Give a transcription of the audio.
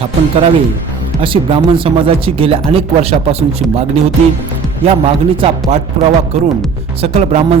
स्थापन करावे अशी ब्राह्मण समाजाची गेल्या अनेक वर्षापासूनची मागणी होती. या मागणीचा पाठपुरावा करून सकल ब्राह्मण.